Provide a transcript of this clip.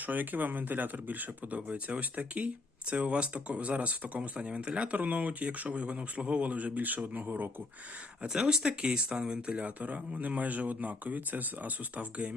Що, який вам вентилятор більше подобається? Ось такий. Це у вас зараз в такому стані вентилятор у ноуті, якщо ви його не обслуговували вже більше одного року. А це ось такий стан вентилятора. Вони майже однакові. Це Asus TUF Gaming.